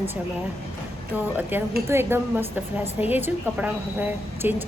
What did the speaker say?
છે અમારા. તો અત્યારે હું તો એકદમ મસ્ત ફ્રેશ થઈ ગઈ છું. કપડાં હવે ચેન્જ.